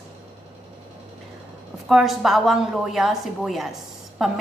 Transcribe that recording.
Of course, bawang, luya, sibuyas.